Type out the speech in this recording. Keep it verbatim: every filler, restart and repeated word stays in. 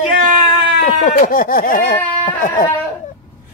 Yeah! Yeah!